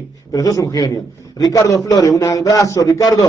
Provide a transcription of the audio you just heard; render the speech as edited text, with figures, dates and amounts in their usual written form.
Pero sos un genio. Ricardo Flores, un abrazo, Ricardo.